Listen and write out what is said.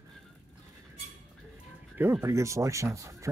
Do have a pretty good selection of